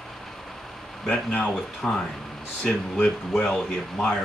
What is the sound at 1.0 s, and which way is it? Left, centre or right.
Speech, left.